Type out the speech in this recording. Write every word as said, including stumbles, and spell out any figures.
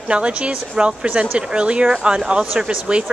Technologies. Rolf presented earlier on all-surface wafer.